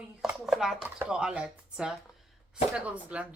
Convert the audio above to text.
Szuflad w toaletce. Z tego względu,